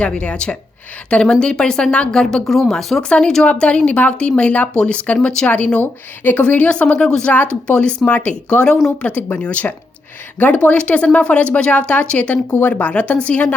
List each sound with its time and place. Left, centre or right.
0.0 s speech: left